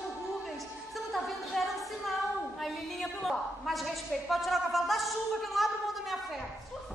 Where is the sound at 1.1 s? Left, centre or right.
Centre.